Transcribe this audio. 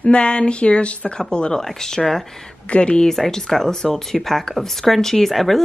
And then here's just a couple little extra goodies. I just got this little 2-pack of scrunchies. I really